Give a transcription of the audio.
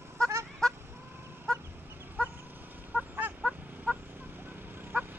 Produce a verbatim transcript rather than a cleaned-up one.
(no speech)